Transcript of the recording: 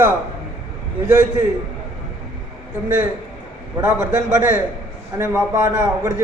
વિજયથી તેમને વડાપ્રધાન બને અને બાપાના ઓગડજી.